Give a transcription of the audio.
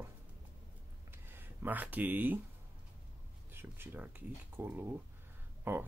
Marquei. Deixa eu tirar aqui que colou. Ó,